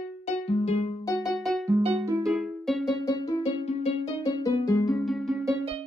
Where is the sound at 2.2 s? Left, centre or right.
Centre.